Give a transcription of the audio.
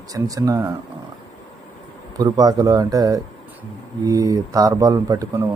చిన్న చిన్న పురిపాకలు అంటే ఈ తార్బాలను పట్టుకుని.